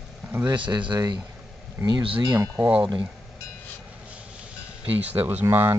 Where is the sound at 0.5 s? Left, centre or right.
Right.